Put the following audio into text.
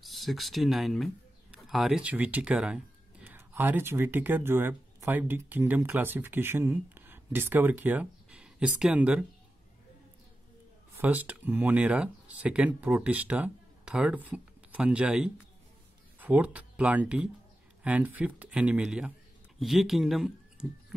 69 में RH Whittaker आए। RH Whittaker जो है 5 kingdom classification discover किया। इसके अंदर first Monera, second Protista, third Fungi, fourth Plantae and fifth Animalia. ये किंगडम।